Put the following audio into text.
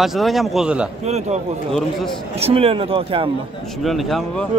Qanchadan ekan bu qo'zilar? Ko'ring to'q qo'zilar. Zo'rmisiz? 3 milliondan to'q kami. 3 milliondan kami bu?